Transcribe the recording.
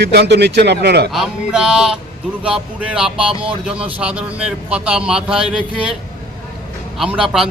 সিদ্ধান্ত নিচ্ছেন আপনারা? আমরা দুর্গাপুরের আপামর জনসাধারণের কথা মাথায় রেখে আমরা।